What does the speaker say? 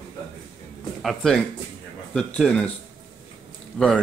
I think the tin is very